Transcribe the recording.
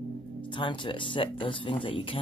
It's time to accept those things that you can.